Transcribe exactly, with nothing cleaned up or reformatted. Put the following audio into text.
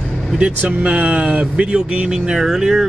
We did some uh, video gaming there earlier.